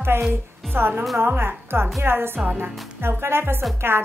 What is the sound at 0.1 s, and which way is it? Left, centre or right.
A woman's voice, right.